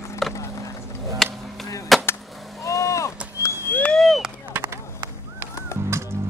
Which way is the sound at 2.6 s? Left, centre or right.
Left.